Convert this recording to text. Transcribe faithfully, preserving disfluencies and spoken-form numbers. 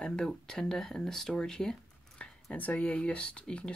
Inbuilt Tinder in the storage here. And so yeah, you just you can just